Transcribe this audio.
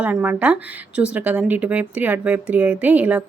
అనమాట. చూసారు కదండి, ఇటువైపు 3 అటువైపు 3 అయితే ఇలా.